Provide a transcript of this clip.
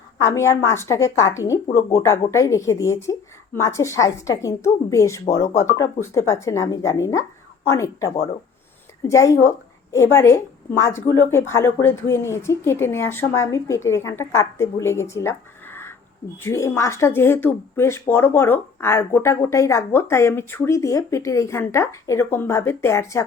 আমি আর মাছটাকে কাটিনি, পুরো গোটা গোটাই রেখে দিয়েছি। মাছের সাইজটা কিন্তু বেশ বড়, কতটা বুঝতে পারছেন আমি জানি না, অনেকটা বড়। যাই হোক, এবারে মাছগুলোকে ভালো করে ধুয়ে নিয়েছি। কেটে নেওয়ার সময় আমি পেটের এখানটা কাটতে ভুলে গেছিলাম। এই মাছটা যেহেতু বেশ বড় বড় আর গোটা গোটাই রাখবো, তাই আমি ছুরি দিয়ে পেটের এইখানটা এরকমভাবে তেরছা।